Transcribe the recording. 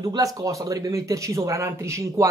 Douglas Costa dovrebbe metterci sopra altri 50